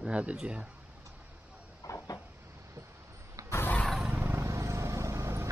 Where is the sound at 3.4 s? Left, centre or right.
Right.